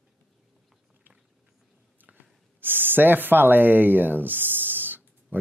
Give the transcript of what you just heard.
Cefaleias.